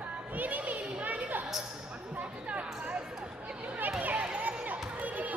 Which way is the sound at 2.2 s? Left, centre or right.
Right.